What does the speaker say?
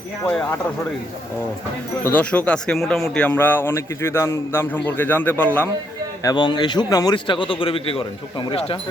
1800 টাকা। ও, তো দর্শক, আজকে মোটামুটি আমরা অনেক কিছুই দাম সম্পর্কে জানতে পারলাম। এবং এই শুকনা মরিচটা কত করে বিক্রি করেন? শুকনা মরিচটা?